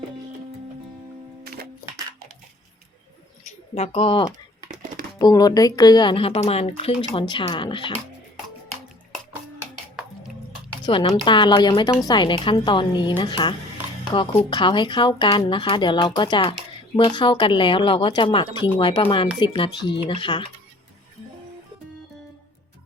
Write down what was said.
แล้วก็ ปรุงรสด้วยเกลือนะคะ ประมาณครึ่งช้อนชานะคะ ส่วนน้ำตาลเรายังไม่ต้องใส่ในขั้นตอนนี้นะคะ ก็คลุกเคล้าให้เข้ากันนะคะ เดี๋ยวเราก็จะเมื่อเข้ากันแล้วเราก็จะหมักทิ้งไว้ประมาณ 10 นาทีนะคะ